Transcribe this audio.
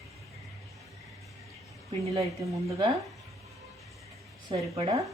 పిండిలో అయితే ముందుగా సరిపడా